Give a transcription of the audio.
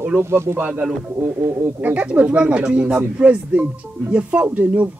Olwokuba bo baagala Kakati bwe tuba nga tulina president ye fountain of.